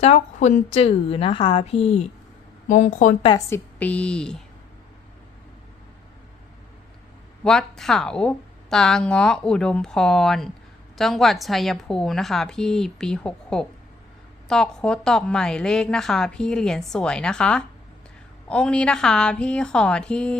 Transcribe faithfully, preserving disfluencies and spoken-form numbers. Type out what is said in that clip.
เจ้าคุณจื่อนะคะพี่ มงคล แปดสิบ ปี วัดเขาตาเงาะอุดมพร จังหวัดชัยภูมินะคะ พี่ปี หกหก ตอกโค้ดตอกหมายเลขนะคะ พี่เหรียญสวยนะคะ องค์นี้นะคะพี่ขอที่